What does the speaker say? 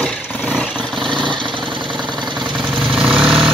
(no speech)